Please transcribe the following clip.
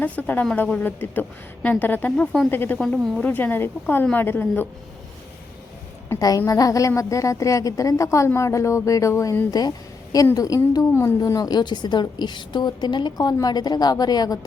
ಮನಸ್ಸು ತಳಮಳಗೊಳ್ಳುತ್ತಿತ್ತು. ನಂತರ ತನ್ನ ಫೋನ್ ತೆಗೆದುಕೊಂಡು ಮೂರು ಜನರಿಗೂ ಕಾಲ್ ಮಾಡಲೆಂದು. ಟೈಮ್ ಅದಾಗಲೇ ಮಧ್ಯರಾತ್ರಿಯಾಗಿದ್ದರಿಂದ ಕಾಲ್ ಮಾಡಲೋ ಬೇಡವೋ ಎಂದು ಹಿಂದು ಮುಂದು ಯೋಚಿಸಿದಳು. ಇಷ್ಟು ಹೊತ್ತಿನಲ್ಲಿ ಕಾಲ್ ಮಾಡಿದರೆ ಗಾಬರಿಯಾಗುತ್ತಾರೆ.